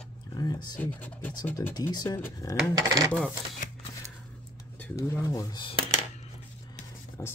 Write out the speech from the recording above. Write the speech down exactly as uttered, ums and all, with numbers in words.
All right, let's see. Get something decent. Eh, two bucks. Two dollars. That's